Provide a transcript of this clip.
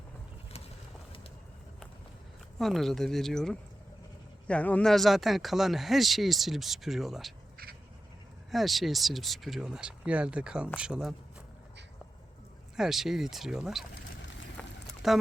Onlara da veriyorum. Yani onlar zaten kalan her şeyi silip süpürüyorlar. Her şeyi silip süpürüyorlar. Yerde kalmış olan her şeyi bitiriyorlar.